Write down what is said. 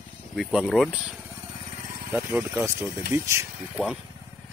Wikwang Road. That road goes to the beach, Wikwang.